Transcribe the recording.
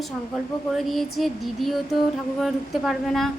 সংকল্প করে দিয়েছে, দিদিও তো ঠাকুর ঘরে ঢুকতে পারবে না।